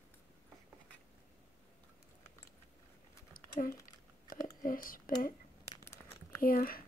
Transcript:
Then put this bit here.